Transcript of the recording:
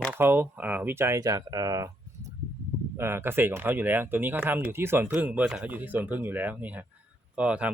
เพราะเขาวิจัยจาก เกษตรของเขาอยู่แล้ว ตัวนี้เขาทำอยู่ที่สวนผึ้งบริษัทเขาอยู่ที่สวนผึ้งอยู่แล้วนี่ฮะ ก็ทำ